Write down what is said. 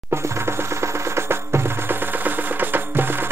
(no speech)